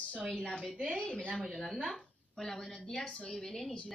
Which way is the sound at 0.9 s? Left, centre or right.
Left.